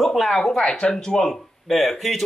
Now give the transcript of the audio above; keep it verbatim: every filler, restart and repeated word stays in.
Lúc nào cũng phải trần chuồng để khi chúng.